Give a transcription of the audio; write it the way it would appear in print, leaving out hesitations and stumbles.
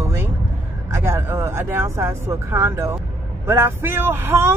Moving. I downsized to a condo, but I feel home.